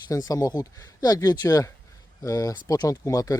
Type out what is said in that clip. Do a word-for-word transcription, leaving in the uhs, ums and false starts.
Ten samochód. Jak wiecie, e, z początku materiału.